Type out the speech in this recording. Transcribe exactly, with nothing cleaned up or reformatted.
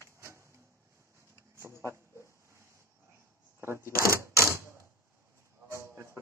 Tempat karantina.